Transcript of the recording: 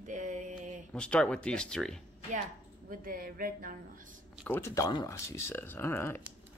We'll start with these three. Yeah, with the red Donruss. Let's go with the Donruss, he says. All right.